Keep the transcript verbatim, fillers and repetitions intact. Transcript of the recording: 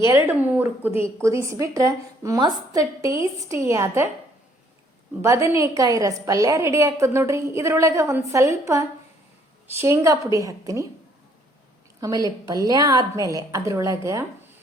ಎರಡು ಮೂರು ಕುದಿ ಕುದಿಸಿಬಿಟ್ರೆ ಮಸ್ತ್ ಟೇಸ್ಟಿಯಾದ ಬದನೆಕಾಯಿ ರಸ ಪಲ್ಯ ರೆಡಿ ಆಗ್ತದೆ ನೋಡ್ರಿ. ಇದ್ರೊಳಗೆ ಒಂದು ಸ್ವಲ್ಪ ಶೇಂಗಾ ಪುಡಿ ಹಾಕ್ತೀನಿ. ಆಮೇಲೆ ಪಲ್ಯ ಆದಮೇಲೆ ಅದರೊಳಗೆ.